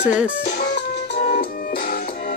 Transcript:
Sis.